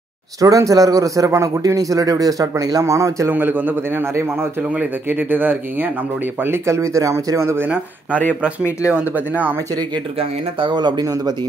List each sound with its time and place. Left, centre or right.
0.4 s a man's voice: right
2.8 s speech: right
3.3 s a man's voice: right
4.7 s speech: right
6.4 s speech: right
8.9 s speech: right
10.7 s speech: right